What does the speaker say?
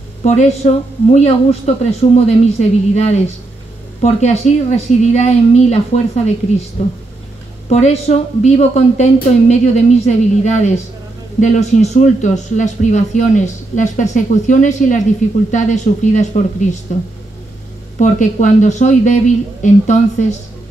Por eso, muy a gusto presumo de mis debilidades, porque así residirá en mí la fuerza de Cristo. Por eso vivo contento en medio de mis debilidades, de los insultos, las privaciones, las persecuciones y las dificultades sufridas por Cristo. Porque cuando soy débil, entonces